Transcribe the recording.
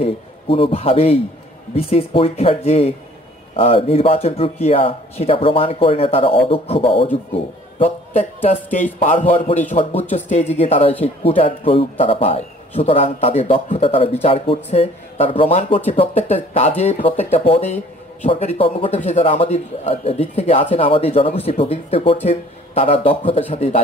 কোনোভাবেই বিশেষ পরীক্ষার যে নির্বাচন প্রক্রিয়া সেটা প্রমাণ করে না তারা অদক্ষ বা অযোগ্য। প্রত্যেকটা স্টেজ পার হওয়ার পরে সর্বোচ্চ স্টেজে গিয়ে তারা সেই কোটার প্রয়োগ তারা পায়। সুতরাং তাদের দক্ষতা তারা বিচার করছে, তারা প্রমাণ করছে প্রত্যেকটা কাজে, প্রত্যেকটা পদে সরকারি কর্মকর্তা হিসেবে যারা আমাদের দিক থেকে আছেন, আমাদের জনগোষ্ঠীর প্রতিনিধিত্ব করছেন, তারা দক্ষতার সাথে।